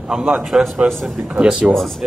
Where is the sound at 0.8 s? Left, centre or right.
Right.